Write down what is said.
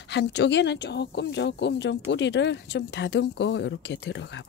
한쪽에는 조금 좀 뿌리를 좀 다듬고 이렇게 들어가.